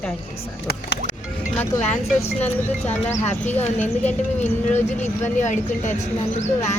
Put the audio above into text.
Thank you sir. మాకు vans వచ్చినందుకు చాలా హ్యాపీగా ఉంది. ఎందుకంటే మేము ఇన్ని రోజులు ఇబ్బంది పడుకుంటూ వచ్చినందుకు వ్యాన్.